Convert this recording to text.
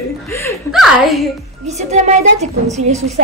Dai! Vi siete mai dati consigli sul